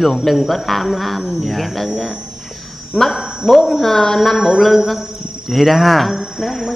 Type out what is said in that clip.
Luôn. Đừng có tham lam gì cái đó. Mất 4 5 bộ lư con. Vậy đó ha. Đó, mất.